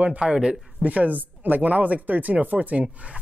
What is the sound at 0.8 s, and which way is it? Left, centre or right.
Speech, right.